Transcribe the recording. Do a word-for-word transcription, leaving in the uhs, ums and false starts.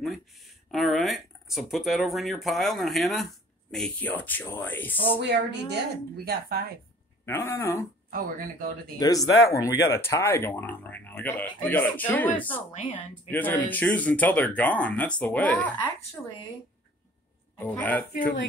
All right. So put that over in your pile. Now, Hannah, make your choice. Well, we already did. We got five. No, no, no. Oh, we're gonna go to the end. There's that one. We got a tie going on right now. We gotta, we gotta choose. Go with the land. You guys are gonna choose until they're gone. That's the way. Well, actually, I kind Oh, that could of feel like.